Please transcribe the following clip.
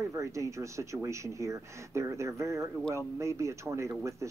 Very dangerous situation here. There very well may be a tornado with this.